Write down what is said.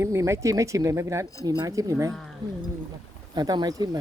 มีไม้จิ้มให้ชิมเลยไหมพี่นัทมีไม้จิ้มอยู่ไหม มี ต้องไม้จิ้มมา